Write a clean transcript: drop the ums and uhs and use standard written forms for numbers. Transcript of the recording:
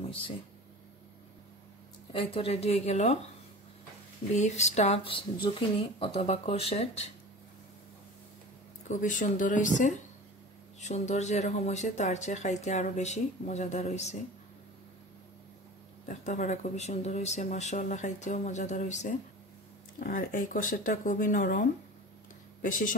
হয়েছে। এই তো রেডি হয়ে গেল beef stuffed zucchini অথবা কোশেট। খুবই সুন্দর হয়েছে, সুন্দর যেরকম হয়েছে তার চেয়ে খাইতে আরো বেশি মজাদার হয়েছে। দেখতে পারা খুবই সুন্দর হয়েছে, মাশাআল্লাহ, খাইতেও মজাদার হয়েছে। আর এই কোশেটটা খুবই নরম, বেশি।